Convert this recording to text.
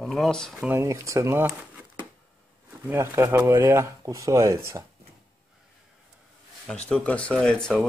У нас на них цена, мягко говоря, кусается. А что касается